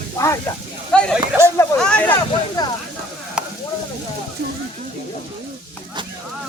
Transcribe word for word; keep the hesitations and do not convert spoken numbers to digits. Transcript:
ஆ, இல்ல. இல்ல, போதும்.